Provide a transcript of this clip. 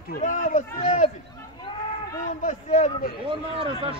Bravo, Sebi! Bun, bă, Sebi, bă! Он are.